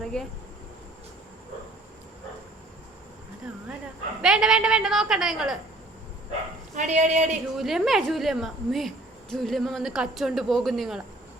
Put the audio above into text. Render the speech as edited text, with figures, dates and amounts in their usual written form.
അതാരാ? വേണ്ട വേണ്ട വേണ്ട, നോക്കണ്ട നിങ്ങള്. അടി അടി അടി. ജൂലിയമ്മ, ജൂലിയമ്മ, അമ്മേ, ജൂലിയമ്മ വന്ന് കച്ചോണ്ട് പോകും നിങ്ങളെ.